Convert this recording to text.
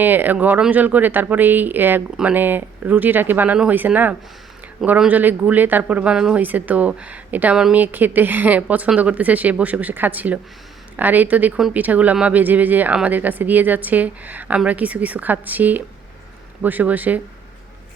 গরম জল করে তারপরে এই মানে রুটিটাকে বানানো হয়েছে না, গরম জলে গুলে তারপর বানানো হয়েছে। তো এটা আমার মেয়ে খেতে পছন্দ করতেছে, সে বসে বসে খাচ্ছিল। আর এই তো দেখুন পিঠাগুলো মা ভেজে ভেজে আমাদের কাছে দিয়ে যাচ্ছে, আমরা কিছু কিছু খাচ্ছি বসে বসে।